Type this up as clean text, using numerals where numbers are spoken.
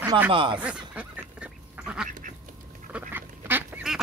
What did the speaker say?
Mamas.